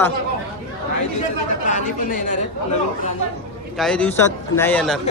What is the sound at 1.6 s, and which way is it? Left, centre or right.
Speech, left.